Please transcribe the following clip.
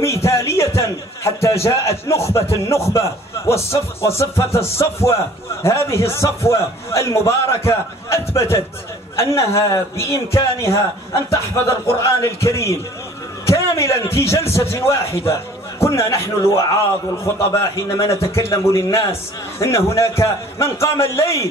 مثالية حتى جاءت نخبة النخبة وصفة الصفوة. هذه الصفوة المباركة أثبتت أنها بإمكانها أن تحفظ القرآن الكريم كاملا في جلسة واحدة. كنا نحن الوعاظ والخطباء حينما نتكلم للناس أن هناك من قام الليل.